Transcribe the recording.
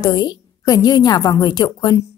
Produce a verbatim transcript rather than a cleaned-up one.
Tới, gần như nhào vào người Thiệu Quân.